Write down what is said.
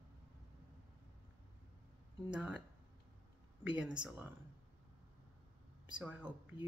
Not be in this alone. So I hope you.